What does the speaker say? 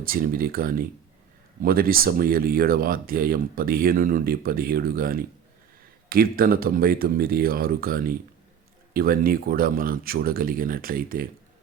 18 కానీ, మొదటి సమూయేలు 7వ అధ్యాయం 15 నుండి 17 కానీ, కీర్తన 99:6 కానీ, ఇవన్నీ కూడా మనం చూడగలిగినట్లయితే.